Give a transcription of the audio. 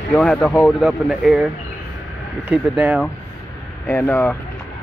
You don't have to hold it up in the air. You keep it down, and